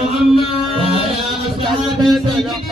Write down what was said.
وعلى أصحاب.